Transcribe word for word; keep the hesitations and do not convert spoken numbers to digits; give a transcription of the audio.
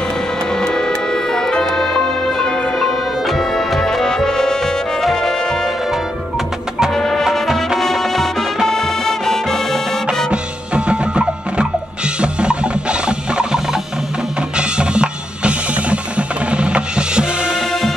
(no speech)